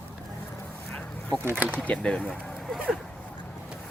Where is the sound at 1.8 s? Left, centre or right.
Centre.